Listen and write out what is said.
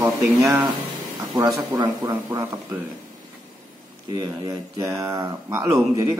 Coatingnya aku rasa kurang tebel ya. Ya maklum. Jadi.